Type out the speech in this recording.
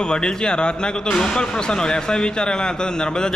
वडीलची आराधना करतो local person हो, ऐसा विचार आला. आता नर्मदा.